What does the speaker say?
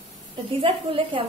Deserve করলে কেমন?